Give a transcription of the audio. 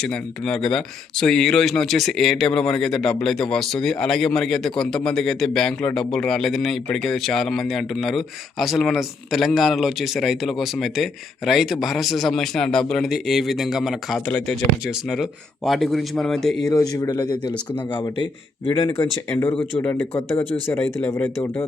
అంటున్నారు కదా. సో ఈ రోజున వచ్చేసి ఏ టైంలో మనకైతే డబ్బులు అయితే వస్తుంది. అలాగే మనకైతే కొంతమందికి అయితే బ్యాంకులో డబ్బులు రాలేదని ఇప్పటికైతే చాలామంది అంటున్నారు. అసలు మన తెలంగాణలో వచ్చేసి రైతుల కోసం అయితే రైతు భరోసా సంబంధించిన డబ్బులు అనేది ఏ విధంగా మన ఖాతాలో అయితే జమ చేస్తున్నారు, వాటి గురించి మనమైతే ఈ రోజు వీడియోలో అయితే తెలుసుకుందాం. కాబట్టి వీడియోని కొంచెం ఎండ్ వరకు చూడండి. కొత్తగా చూసే రైతులు ఎవరైతే ఉంటారో.